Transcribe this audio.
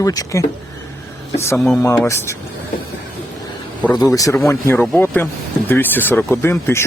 Саму малость. Проводились ремонтні роботи 241.